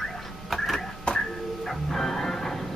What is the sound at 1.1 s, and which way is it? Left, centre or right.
Music, centre.